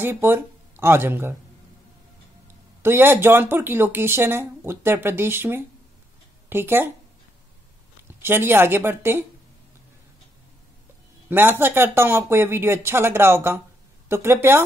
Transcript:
गाजीपुर, आजमगढ़। तो यह जौनपुर की लोकेशन है उत्तर प्रदेश में। ठीक है, चलिए आगे बढ़ते हैं। मैं आशा करता हूं आपको यह वीडियो अच्छा लग रहा होगा, तो कृपया।